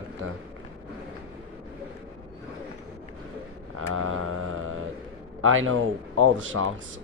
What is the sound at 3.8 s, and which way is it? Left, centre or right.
Mantra, right.